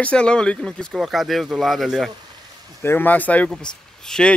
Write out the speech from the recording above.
Marcelão ali que não quis colocar Deus do lado ali, ó. Tem o Mar saiu cheio.